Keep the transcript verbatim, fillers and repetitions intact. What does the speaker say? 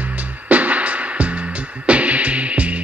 (no speech)